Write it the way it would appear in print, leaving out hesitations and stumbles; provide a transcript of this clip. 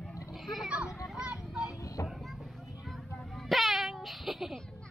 Bang!